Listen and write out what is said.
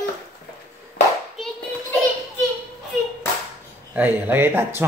ఎలాగైతే అచ్చం.